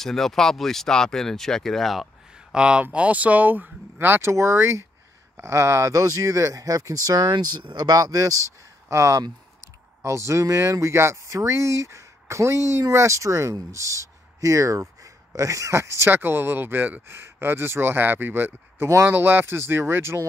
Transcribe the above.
And they'll probably stop in and check it out. Also, not to worry, those of you that have concerns about this, I'll zoom in. We got 3 clean restrooms here. I chuckle a little bit. I'm just real happy. But the one on the left is the original.